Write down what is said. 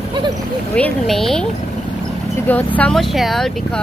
With me to go to Samoshel because